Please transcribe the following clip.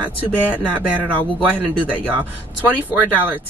Not too bad, not bad at all. We'll go ahead and do that, y'all. $24.